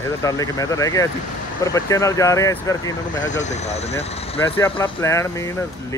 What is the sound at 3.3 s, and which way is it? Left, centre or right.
Speech, left.